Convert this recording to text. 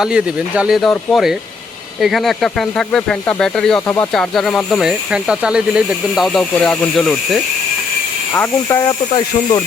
জ্বালিয়ে দিবেন। জ্বালিয়ে দেওয়ার পরে এখানে একটা ফ্যান থাকবে, ফ্যানটা ব্যাটারি অথবা চার্জারের মাধ্যমে ফ্যানটা চালিয়ে দিলেই দেখবেন দাউ দাউ করে আগুন জ্বলে উঠছে। আগুনটা এতটাই সুন্দর।